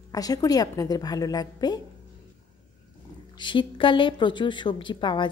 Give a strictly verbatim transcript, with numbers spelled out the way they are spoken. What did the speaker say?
আশা করি আপনাদের ভালো লাগবে। শীতকালে প্রচুর সবজি পাওয়া।